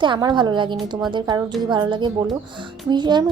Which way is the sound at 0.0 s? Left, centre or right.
Centre.